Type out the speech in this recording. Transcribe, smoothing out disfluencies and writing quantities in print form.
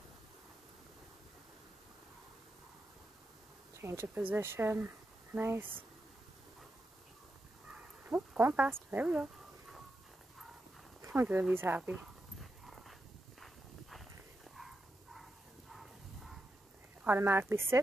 Change of position. Nice. Oh, going fast. There we go. Look at him, he's happy. Automatically sit.